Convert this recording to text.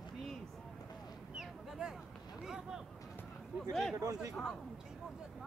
ठीक है, डॉन ठीक है।